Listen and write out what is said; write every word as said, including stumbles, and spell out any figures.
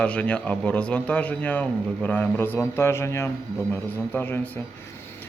Або розвантаження. Вибираємо розвантаження, бо ми розвантажуємося.